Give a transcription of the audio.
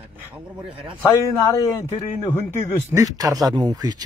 Хонгор мөрийг хараад. Сая энэ арын тэр энэ хөндийгөөс нэвт тарлаад мөнхий.